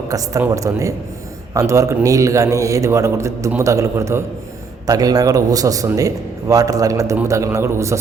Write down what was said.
ఖచ్చితంగా పడుతుంది. అంతవరకు నీళ్ళు కానీ ఏది వాడకూడదు, దుమ్ము తగలకూడదు. తగిలినా కూడా ఊసు వస్తుంది. వాటర్ తగిలినా దుమ్ము తగిలినా కూడా ఊసు.